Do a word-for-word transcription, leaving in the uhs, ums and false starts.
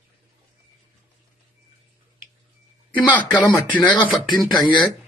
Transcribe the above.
Ima kalama tina ira fatin tanye.